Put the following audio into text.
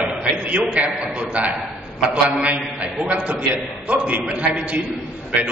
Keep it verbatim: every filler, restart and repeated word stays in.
Thấy những yếu kém còn tồn tại mà toàn ngành phải cố gắng thực hiện tốt nghị quyết hai mươi chín về.